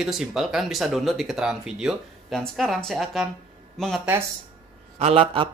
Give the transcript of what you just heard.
Itu simple, kalian bisa download di keterangan video. Dan sekarang saya akan mengetes alat.